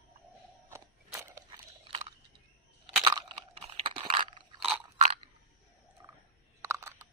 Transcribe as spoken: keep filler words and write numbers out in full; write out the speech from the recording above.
(no speech)